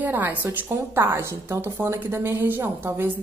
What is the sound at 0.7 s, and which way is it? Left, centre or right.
A woman's voice, right.